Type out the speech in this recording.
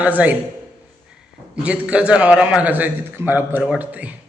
जाईल. जितकं जनावरामागं जाईल तितकं मला बरं वाटतंय.